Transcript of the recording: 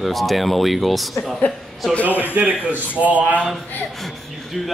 Those damn illegals. So nobody did it because small island, you do that.